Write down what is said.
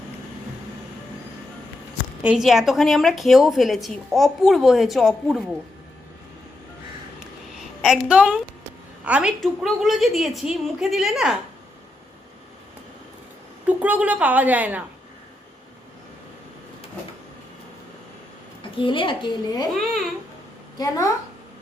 এই যে এতখানি আমরা খেয়েও ফেলেছি, অপূর্ব হয়েছে, অপূর্ব একদম। আমি টুকরোগুলো যে দিয়েছি, মুখে দিলে না টুকরোগুলো পাওয়া যায় না। अकेले अकेले? হুম। কেন?